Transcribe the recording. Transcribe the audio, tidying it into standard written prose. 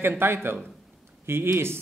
Title, He is.